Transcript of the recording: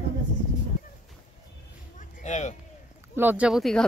লজ্জাবতী গাছ।